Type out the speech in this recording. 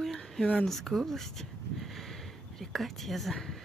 Ивановская область, река Теза.